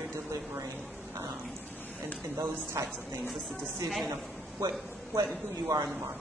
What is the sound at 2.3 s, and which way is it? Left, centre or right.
Speech, right.